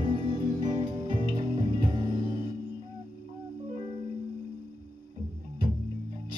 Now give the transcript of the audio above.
(no speech)